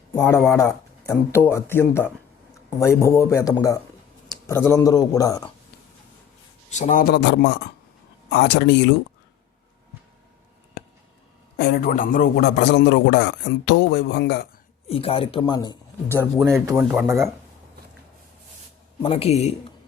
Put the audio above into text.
వాడవాడ ఎంతో అత్యంత వైభవోపేతంగా ప్రజలందరూ కూడా సనాతన ధర్మ ఆచరణీయులు అయినటువంటి అందరూ కూడా, ప్రజలందరూ కూడా ఎంతో వైభవంగా ఈ కార్యక్రమాన్ని జరుపుకునేటువంటి పండగ. మనకి.